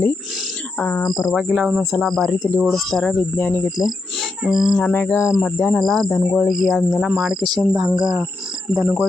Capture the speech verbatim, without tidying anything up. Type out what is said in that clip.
ಪರವಾಗಿಲ್ಲ, ಒಂದೊಂದು ಸಲ ಭಾರಿ ತಲೆ ಓಡಿಸ್ತಾರೆ ವಿಜ್ಞಾನಿಗತ್ಲೆ. ಆಮ್ಯಾಗ ಮಧ್ಯಾಹ್ನ ಎಲ್ಲ ದನಗಳಿಗೆ ಅದನ್ನೆಲ್ಲ ಮಾಡ್ಕೇಶಿಂದ ಹಂಗೆ ದನಗಳು.